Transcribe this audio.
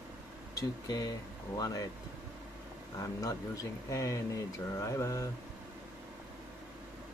2K18. I'm not using any driver.